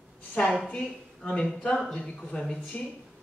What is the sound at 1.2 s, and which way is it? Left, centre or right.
A woman's voice, centre.